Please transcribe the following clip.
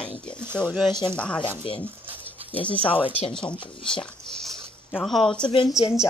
一点，所以我就会先把它两边也是稍微填充补一下，然后这边尖角。